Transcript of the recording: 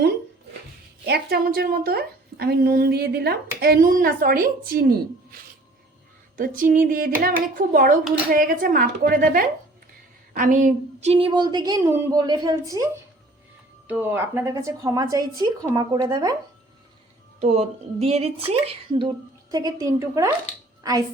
নুন 1 চামচের মতো আমি নুন দিয়ে দিলাম, নুন না সরি চিনি। তো চিনি দিয়ে দিলাম, মানে খুব বড় ভুল হয়ে গেছে, মাফ করে দেবেন। আমি চিনি বলতে গিয়ে নুন বলে ফেলছি, তো আপনাদের কাছে ক্ষমা চাইছি, ক্ষমা করে দেবেন। তো দিয়ে দিচ্ছি 2 থেকে 3 টুকরা আইস।